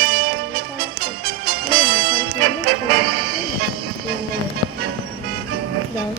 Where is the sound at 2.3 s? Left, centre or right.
Right.